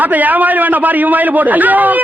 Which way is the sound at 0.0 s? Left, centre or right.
Right.